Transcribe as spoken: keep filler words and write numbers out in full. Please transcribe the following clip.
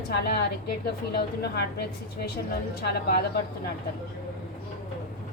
చాలా రిగ్రెట్గా ఫీల్ అవుతున్న, heart break సిచ్యువేషన్లో చాలా బాధపడుతున్నాడు తను.